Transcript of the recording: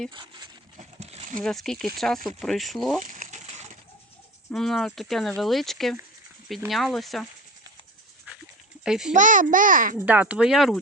Вже скільки часу пройшло. Воно таке невеличке, піднялося. І все. Баба. Да, твоя ручка.